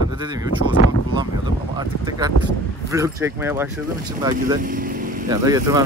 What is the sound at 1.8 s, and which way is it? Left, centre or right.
Speech, centre.